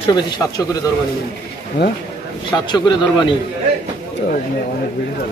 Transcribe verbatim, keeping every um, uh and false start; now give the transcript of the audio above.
বেশি সাতশো করে দরবানি। হ্যাঁ, সাতশো করে দরবানি। অনেক বেশি।